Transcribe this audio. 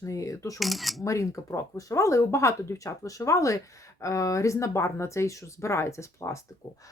То, що Марінка Прок вишивала, його багато дівчат вишивали, різнобарвно, цей, що збирається з пластику.